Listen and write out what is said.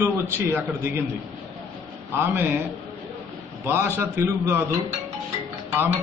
వచ్చి అక్కడ దిగింది. ఆమె భాష తెలుగు కాదు, ఆమె.